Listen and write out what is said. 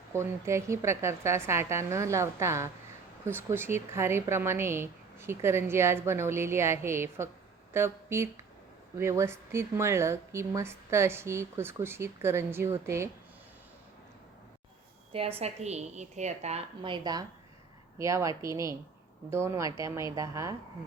कोणत्याही प्रकारचा साठा न लावता खुसखुशीत खारीप्रमाणे ही करंजी आज बनवलेली आहे. फक्त पीठ व्यवस्थित मळलं की मस्त अशी खुसखुशीत करंजी होते. त्यासाठी इथे आता मैदा या वाटीने 2 वाट्या मैदा हा.